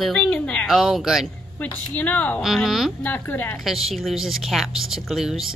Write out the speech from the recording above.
Thing in there. Oh, good. Which, you know, I'm not good at. Because she loses caps to glues.